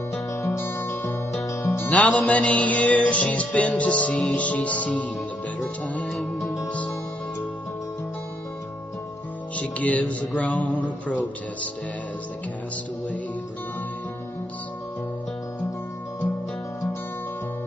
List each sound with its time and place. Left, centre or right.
0.1 s music: left
1.4 s music: left
1.9 s music: left
6.0 s music: centre
9.6 s music: left